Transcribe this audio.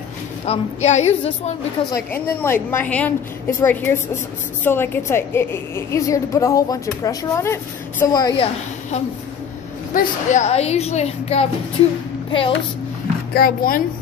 Yeah, I use this one because, like, and then, like, my hand is right here, so like, it's, like, easier to put a whole bunch of pressure on it. So, yeah, basically, yeah, I usually grab two pails, grab one.